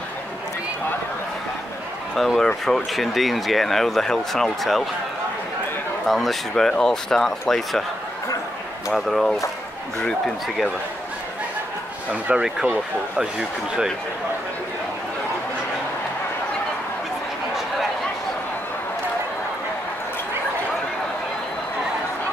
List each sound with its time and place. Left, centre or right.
2.1 s speech: centre
6.0 s speech: centre
8.9 s speech: centre
12.1 s speech: centre
12.4 s speech: centre